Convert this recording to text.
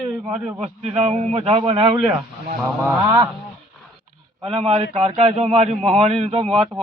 મારી વસ્તીના હું મજા બનાવું લ્યા. અને મારી કારકાઈ તો મારી મહાણી તો વાત.